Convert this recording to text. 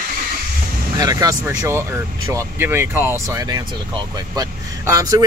I had a customer show up, give me a call, so I had to answer the call quick. But so we